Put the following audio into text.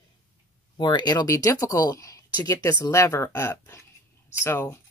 where it'll be difficult to get this lever up. So